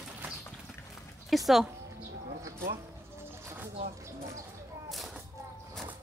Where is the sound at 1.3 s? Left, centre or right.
Centre.